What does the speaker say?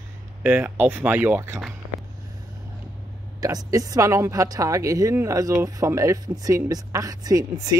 auf Mallorca. Das ist zwar noch ein paar Tage hin, also vom 11.10. bis 18.10.